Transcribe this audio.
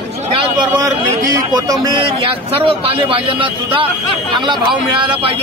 त्याचबरोबर मेथी, कोथिंबीर या सर्व पालेभाज्यांना सुद्धा चांगला भाव मिळाला पाहिजे.